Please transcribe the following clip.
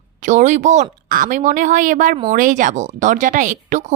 চড়ুই বোন, আমি মনে হয় এবার মরেই যাব। দরজাটা একটু।